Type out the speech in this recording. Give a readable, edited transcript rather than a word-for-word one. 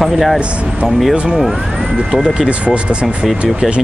Familiares. Então, mesmo de todo aquele esforço que está sendo feito e o que a gente